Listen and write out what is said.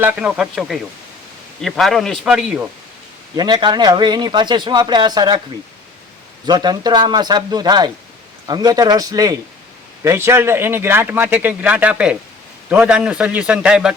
લાખનો ખર્ચો કર્યો, એ ફારો નિષ્ફળ ગયો. એને કારણે હવે એની પાસે શું આપણે આશા રાખવી? જો તંત્ર આમાં સાબદું થાય, અંગત રસ લે, સ્પેશિયલ એની ગ્રાન્ટ માટે કંઈક ગ્રાન્ટ આપે તો જ આનું સોલ્યુશન થાય. બાકી.